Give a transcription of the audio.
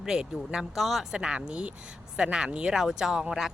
เบรดอยู่นำก็สนามนี้เราจองรัก